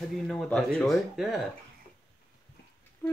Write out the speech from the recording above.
How do you know what that is? Bok choy? Yeah.